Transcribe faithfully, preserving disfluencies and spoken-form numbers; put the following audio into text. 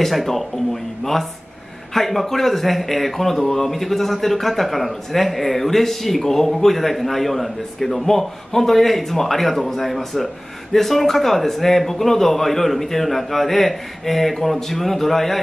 したいと思います。はい、まあ、これはですね、えー、この動画を見てくださってる方からのですね、えー、嬉しいご報告をいただいた内容なんですけども、本当にね、いつもありがとうございます。で、その方はですね、僕の動画をいろいろ見てる中で、えー、この自分のドライアイ